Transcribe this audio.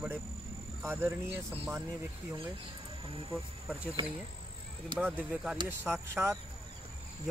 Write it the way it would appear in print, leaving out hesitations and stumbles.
बड़े आदरणीय सम्माननीय व्यक्ति होंगे, हम उनको परिचित नहीं है, लेकिन बड़ा दिव्य कार्य साक्षात।